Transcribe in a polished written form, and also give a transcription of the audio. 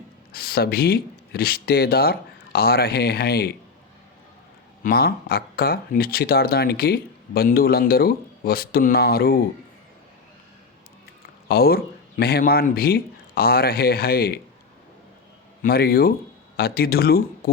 సభీ రిష్తేదార్ ఆ రహే హై. మా అక్క నిశ్చితార్థానికి బంధువులందరూ వస్తున్నారు. ఔర్ మెహమాన్ భీ ఆ రహే హై. మరియు అతిథులు.